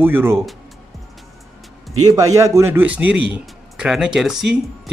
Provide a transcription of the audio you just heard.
Euro. Dia bayar guna duit sendiri kerana Chelsea